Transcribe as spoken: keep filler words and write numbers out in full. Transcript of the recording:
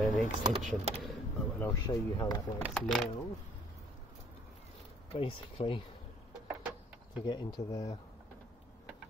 An extension, um, and I'll show you how that works now. Basically, to get into there,